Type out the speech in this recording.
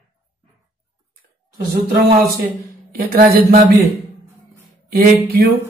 તો સૂત્રમાં આવશે 1ના છેદમાં 2 એ ક્યુ.